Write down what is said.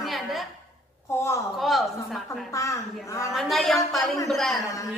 Ini ada kol sama misalkan. Kentang. Iya. Mana yang paling berat?